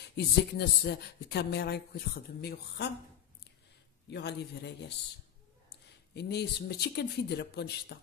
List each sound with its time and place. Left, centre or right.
0.1 s speech: left
4.1 s speech: left
6.1 s speech: left